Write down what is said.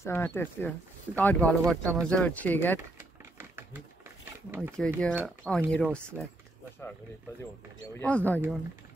Szemetet, átválogattam a zöldséget, úgyhogy annyi rossz lett. A sárgarépa az jól bírja, ugye? Az nagyon.